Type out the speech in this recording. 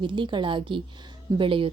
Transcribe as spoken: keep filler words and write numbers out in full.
ವಿಲ್ಲಿಗಳಾಗಿ ಬೆಳೆಯುತ್ತವೆ.